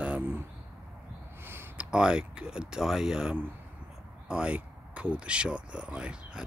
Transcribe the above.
I called the shot that I had.